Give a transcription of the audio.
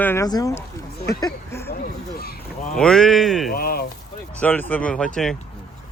네, 안녕하세요. 오이. 찰리 세븐 화이팅.